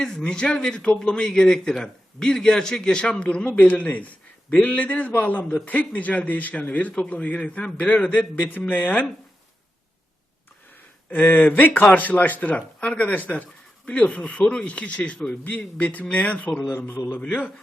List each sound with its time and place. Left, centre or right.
0.0 s speech: centre; by 9.0 s left
11.1 s speech: left
16.6 s a man's voice: left